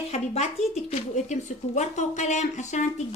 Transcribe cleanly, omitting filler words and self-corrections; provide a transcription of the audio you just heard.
حبيباتي تكتبوا، تمسكوا ورقة وقلم عشان تقدروا.